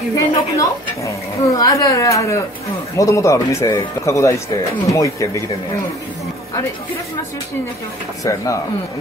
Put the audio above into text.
天禄の？うん、あるあるある。もともとある店拡大して、もう一軒できてんねや。あれ、広島出身でしょ。そうやな。